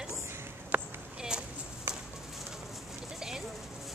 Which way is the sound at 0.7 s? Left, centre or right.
Right.